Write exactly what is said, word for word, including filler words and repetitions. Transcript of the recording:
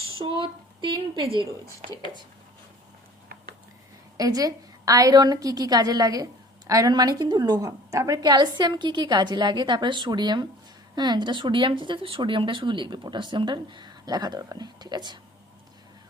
একশো তিন পেজে রয়েছে, ঠিক আছে। এই যে আয়রন কি কি কাজে লাগে, আয়রন মানে কিন্তু লোহা। তারপরে ক্যালসিয়াম কি কি কাজে লাগে, তারপরে সোডিয়াম, হ্যাঁ, যেটা সোডিয়াম যেটা তো সোডিয়ামটা শুধু লিখবে, পটাশিয়ামটা লেখা দরকার নেই, ঠিক আছে।